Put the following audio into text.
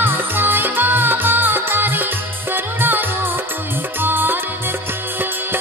સાઈ બાબા, તારી કરુણાનો કોઈ પાર નથી.